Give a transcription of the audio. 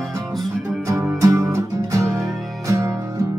To play.